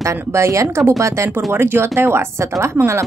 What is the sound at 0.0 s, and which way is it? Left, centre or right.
Speech, right.